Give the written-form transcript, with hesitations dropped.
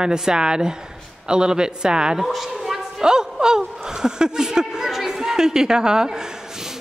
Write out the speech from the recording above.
Kind of sad. A little bit sad. Oh, she wants to. Oh, oh. Wait, can I give her a treat for that? Yeah.